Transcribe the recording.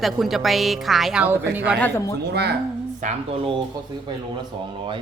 แต่คุณจะไปขายเอา เขาจะไป คนนี้ก็ถ้าสมมติ สมมติว่า3ตัวโลเขาซื้อไปโลละ200